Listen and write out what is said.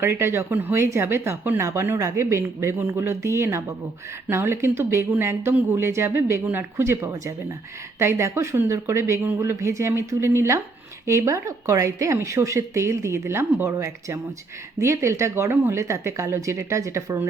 তরকারিটা যখন হয়ে যাবে তখন নাবানোর আগে বেগুনগুলো দিয়ে নামাবো, নাহলে কিন্তু বেগুন একদম গুলে যাবে, বেগুন আর খুঁজে পাওয়া যাবে না। তাই দেখো সুন্দর করে বেগুনগুলো ভেজে আমি তুলে নিলাম। এবার কড়াইতে আমি সর্ষের তেল দিয়ে দিলাম বড় এক চামচ। দিয়ে তেলটা গরম হলে তাতে কালো জিরেটা যেটা ফোড়নে